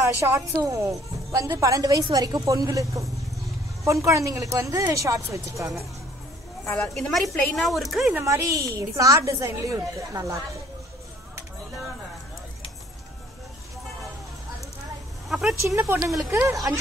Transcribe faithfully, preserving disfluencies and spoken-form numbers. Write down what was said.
ஷார்ட்ஸும் வந்து பன்னெண்டு வயசு வரைக்கும் பொண்களுக்கு, பொன் குழந்தைங்களுக்கு வந்து ஷார்ட்ஸ் வச்சிருக்காங்க. நல்லா இருக்கு. இந்த மாதிரி பிளைனாவும் இருக்கு, இந்த மாதிரி ஃபிளார் டிசைன்லயும் இருக்கு. நல்லா இருக்கு. அப்புறம் சின்ன பொண்ணுங்களுக்கு அஞ்சு.